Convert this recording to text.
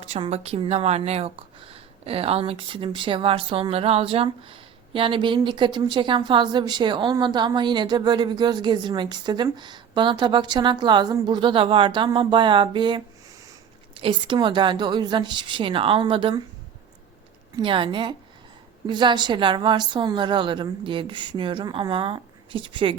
Bakacağım, bakayım ne var ne yok. Almak istediğim bir şey varsa onları alacağım. Yani benim dikkatimi çeken fazla bir şey olmadı ama yine de böyle bir göz gezdirmek istedim. Bana tabak çanak lazım. Burada da vardı ama bayağı bir eski modelde. O yüzden hiçbir şeyini almadım. Yani güzel şeyler varsa onları alırım diye düşünüyorum ama hiçbir şey.